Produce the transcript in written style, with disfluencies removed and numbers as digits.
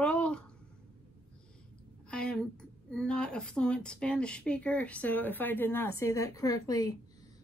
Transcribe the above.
I am not a fluent Spanish speaker, so if I did not say that correctly,